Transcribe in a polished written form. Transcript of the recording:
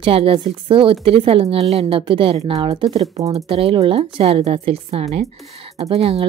Saradha silks ഒത്തിരി സ്ഥലങ്ങളിലുണ്ട്. അപ്പോൾ ഇത് എറണാകുളത്ത് തൃപ്പൂണിത്തുറയിലുള്ള ശാരദാ സിൽക്സ് ആണ്. അപ്പോൾ ഞങ്ങൾ